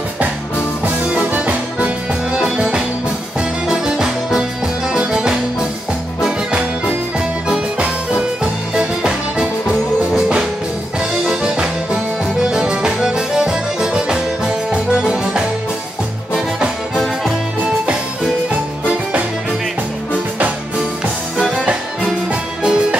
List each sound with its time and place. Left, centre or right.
0.8 s music: right
3.3 s music: centre
7.4 s music: centre
22.3 s music: right